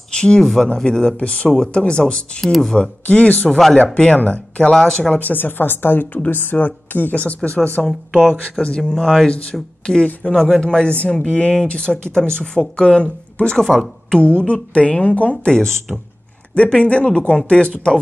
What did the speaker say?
Na vida da pessoa, tão exaustiva, que isso vale a pena, que ela acha que ela precisa se afastar de tudo isso aqui, que essas pessoas são tóxicas demais, não sei o quê, eu não aguento mais esse ambiente, isso aqui tá me sufocando. Por isso que eu falo, tudo tem um contexto. Dependendo do contexto, talvez